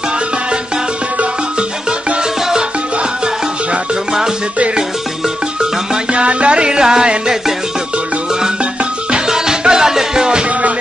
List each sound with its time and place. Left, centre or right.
6.1 s music: right
9.1 s music: right